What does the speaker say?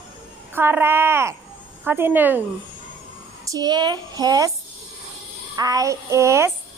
ข้อแรก ข้อที่1 T H I S.